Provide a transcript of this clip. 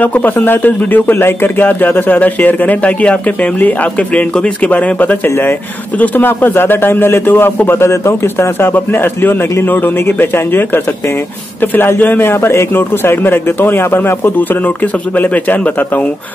आपको पसंद आए तो इस वीडियो को लाइक करके आप ज्यादा से ज्यादा शेयर करें ताकि आपके फैमिली, आपके फ्रेंड को भी इसके बारे में पता चल जाए। तो दोस्तों मैं आपका ज्यादा टाइम न लेते हुए आपको बता देता हूँ किस तरह से आप अपने असली और नकली नोट होने की पहचान जो है कर सकते हैं। तो फिलहाल जो है मैं यहाँ पर एक नोट को साइड में रख देता हूँ और यहाँ पर मैं आपको दूसरे नोट की सबसे पहले पहचान बताता हूँ।